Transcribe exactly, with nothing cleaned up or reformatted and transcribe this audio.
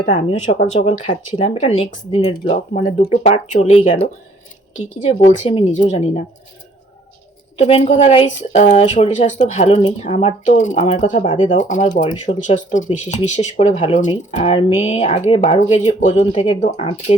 তা আমিও সকাল সকাল খাচ্ছিলাম। এটা নেক্সট দিনের ব্লগ, মানে দুটো পার্ট চলেই গেল। কী কী যে বলছি আমি নিজেও জানি না। তো মেন কথা গাইস, শরীর স্বাস্থ্য ভালো নেই আমার, তো আমার কথা বাদে দাও, আমার বরের শরীর স্বাস্থ্য বিশেষ বিশেষ করে ভালো নেই। আর মেয়ে আগে বারো কেজি ওজন থেকে একদম আট কেজি।